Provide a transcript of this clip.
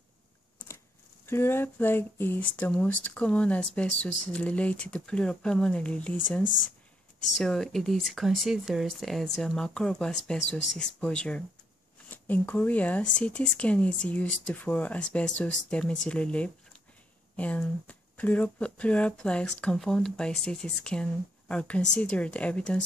Pleural plaque is the most common asbestos-related pleuropulmonary lesions, so it is considered as a marker of asbestos exposure. In Korea, CT scan is used for asbestos damage relief, and pleural plaques confirmed by CT scan are considered evidence.